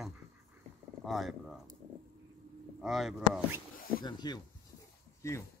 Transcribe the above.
Aj, bravo. Aj, bravo. Then heel. Heel.